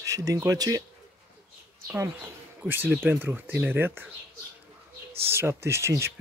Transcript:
Și dincoace am cuștile pentru tineret, 75.